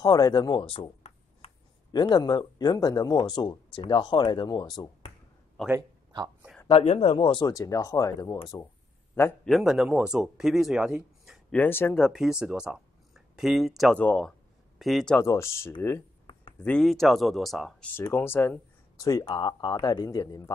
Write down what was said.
后来的摩尔数，原本的摩尔数减掉后来的摩尔数，OK，好，那原本的摩尔数减掉后来的摩尔数，来，原本的摩尔数 PV 除以 RT，原先的 P 是多少？P 叫做10，V 叫做多少？10公升，除以 R，R 带0.08。